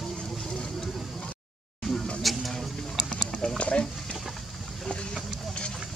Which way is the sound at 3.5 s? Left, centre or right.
Left.